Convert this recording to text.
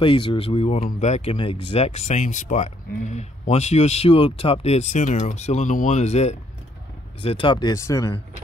Phazers, we want them back in the exact same spot. Once you're sure top dead center, cylinder one is at top dead center.